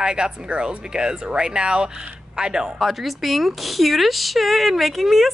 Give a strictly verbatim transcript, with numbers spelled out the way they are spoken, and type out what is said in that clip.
I got some girls, because right now I don't. Audrey's being cute as shit and making me a